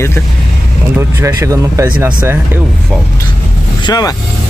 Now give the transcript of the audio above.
Quando eu estiver chegando no pezinho na serra, eu volto. Chama!